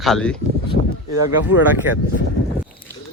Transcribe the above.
খালি, এই একটা পুরোটা ক্ষেত।